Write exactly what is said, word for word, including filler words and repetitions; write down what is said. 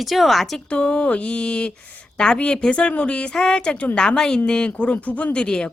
아직도 이 나비의 배설물이 살짝 좀 남아있는 그런 부분들이에요.